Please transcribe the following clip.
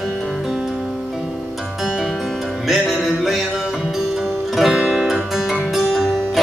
Men in Atlanta.